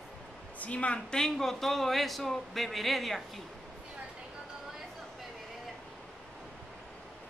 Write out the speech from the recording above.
Si mantengo todo eso, beberé de aquí. Si mantengo todo eso, beberé de aquí.